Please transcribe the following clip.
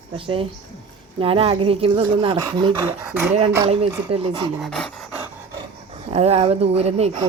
പക്ഷേ ഞാൻ ആഗ്രഹിക്കുന്നതൊന്നും നടക്കണില്ല. ഇവരെ രണ്ടാളെയും വെച്ചിട്ടല്ലേ ചെയ്യണത്. അത് അവ ദൂരെ നിന്ന്.